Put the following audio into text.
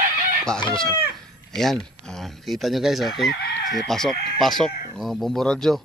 Pasok. Ayan. Kita nyo guys, okay. Sige, pasok, pasok. Oh, Bombo Radyo.